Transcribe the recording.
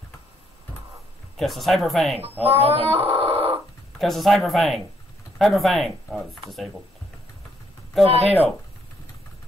Kestis Hyperfang! Oh, no. Kestis Hyperfang! Hyperfang! Oh, it's disabled. Go, potato!